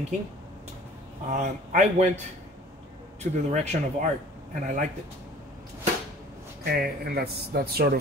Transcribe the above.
Thinking. I went to the direction of art, and I liked it, and that's sort of.